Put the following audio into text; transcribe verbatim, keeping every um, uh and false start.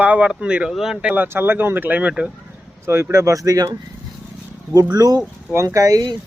బాగా పడుతుంది ఈరోజు, అంటే అలా చల్లగా ఉంది క్లైమేట్. సో ఇప్పుడే బస్ దిగాం. గుడ్లు, వంకాయ.